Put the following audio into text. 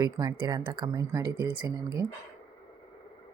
Sweet ಮಾಡ್ತೀರಾ ಅಂತ comment ಮಾಡಿ ತಿಳಿಸಿ ನನಗೆ.